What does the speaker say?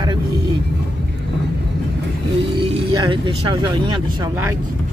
E deixar o joinha, deixar o like.